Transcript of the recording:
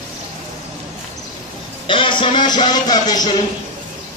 Evet, Somer Şahin kardeşlerim.